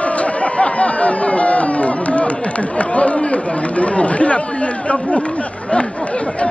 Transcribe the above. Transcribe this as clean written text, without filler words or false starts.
Il a plié le capot.